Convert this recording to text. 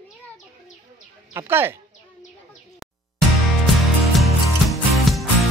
आपका है?